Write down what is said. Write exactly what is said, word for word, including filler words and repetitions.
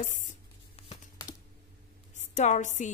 Star seed.